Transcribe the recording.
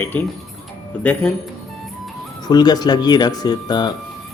Lighting. তো দেখেন ফুল গাছ লাগিয়ে রাখছে, তা।